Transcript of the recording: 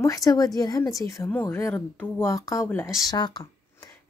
المحتوى ديالها ما تيفهموه غير الذواقه والعشاقه.